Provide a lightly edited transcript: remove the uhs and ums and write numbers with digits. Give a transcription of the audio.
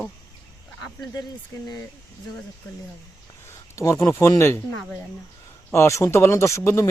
আপনাদের স্ক্রিনে যোগাযোগ করলে হবে। তোমার কোনো ফোন নেই? না ভাইয়া, না। শুনতে পারলেন দর্শক বন্ধু।